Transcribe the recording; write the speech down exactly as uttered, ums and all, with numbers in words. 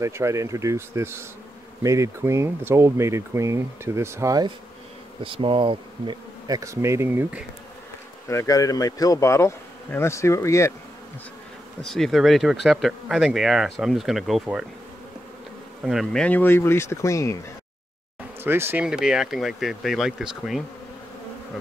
I try to introduce this mated queen, this old mated queen, to this hive, the small ex-mating nuc. And I've got it in my pill bottle, and let's see what we get. Let's, let's see if they're ready to accept her. I think they are, so I'm just gonna go for it. I'm gonna manually release the queen. So they seem to be acting like they, they like this queen.